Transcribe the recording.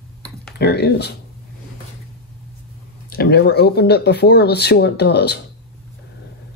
There it is. I've never opened it before. Let's see what it does.